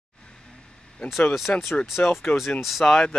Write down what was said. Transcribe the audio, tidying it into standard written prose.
And so the sensor itself goes inside.